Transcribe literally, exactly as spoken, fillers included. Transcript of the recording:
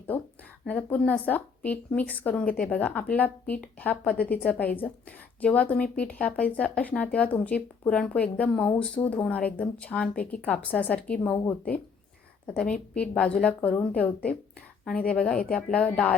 तो आणि आता पूर्ण असं पीठ मिक्स करून घेते. बघा, आपल्याला पीठ ह्या पद्धतीचं पाहिजे. जेव्हा तुम्ही पीठ ह्या पद्धतीचं असणार तेव्हा तुमची पुरणपोळी एकदम मऊसूद होणार, एकदम छानपैकी कापसासारखी मऊ होते. तर आता मी पीठ बाजूला करून ठेवते. आणि ते बघा, इथे आपला डाळ.